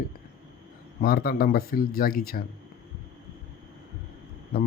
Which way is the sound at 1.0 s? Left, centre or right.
Left.